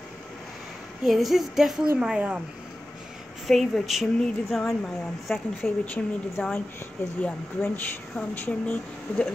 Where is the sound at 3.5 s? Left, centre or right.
Centre.